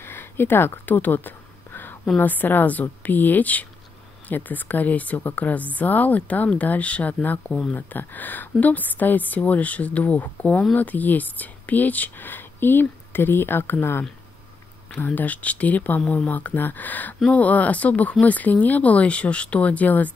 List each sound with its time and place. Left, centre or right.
0.0 s a sound: left
2.1 s speech: left
7.7 s speech: left